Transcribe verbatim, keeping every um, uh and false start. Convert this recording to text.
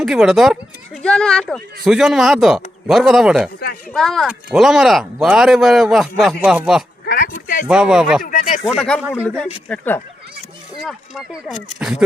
কি বটে তোর? সুজন মাহাতো। সুজন মাহাতো, ঘর কথা বটে? গলামারা। গোলামারা। বারে বারে, বাহ বাহ বাহ বাহ বাহ বাহ বাহ। কটা খাল পড়লি তুই? একটা? না, মাটি উঠাই।